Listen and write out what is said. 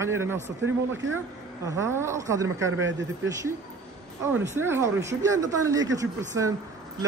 ئێرە ناو سەنتەری مۆڵەکەیە. ئەها ئەو قادرمە کارەبایە دێتە پێشی، ئەوە نووسرا هاوڕێ شۆپ، یان دەتوانن لە یەکێکی پرسن. لە.